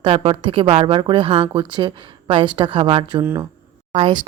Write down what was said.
তারপর থেকে বারবার করে হাঁ করছে পায়েসটা খাবার জন্য। পায়েসটা।